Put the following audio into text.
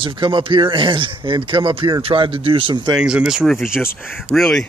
Have come up here and come up here and tried to do some things, and this roof is just really,